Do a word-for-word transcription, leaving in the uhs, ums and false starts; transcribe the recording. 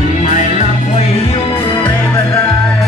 My love for you will never die.